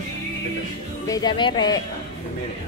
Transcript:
Beda merek. Beda merek.